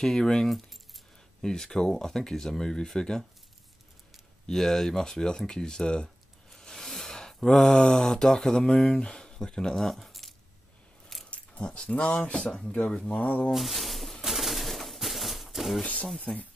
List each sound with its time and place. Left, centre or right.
0.0 s speech: centre
4.5 s speech: centre
9.8 s keys jangling: centre
11.2 s keys jangling: left
11.6 s speech: left
13.2 s speech: left
13.5 s a sound: centre
14.2 s pigeon: centre
16.3 s speech: centre